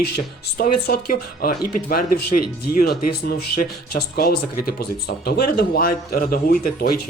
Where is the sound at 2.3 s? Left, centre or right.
Left.